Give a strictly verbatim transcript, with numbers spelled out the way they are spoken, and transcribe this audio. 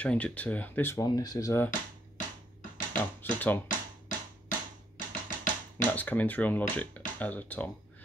Change it to this one. This is a, oh, it's a tom. And that's coming through on Logic as a tom.